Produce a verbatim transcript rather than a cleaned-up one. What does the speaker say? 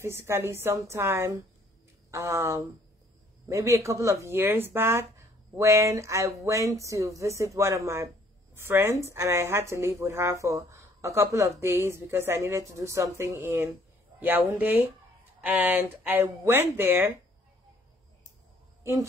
Physically sometime, um, maybe a couple of years back, when I went to visit one of my friends and I had to live with her for a couple of days because I needed to do something in Yaoundé. And I went there in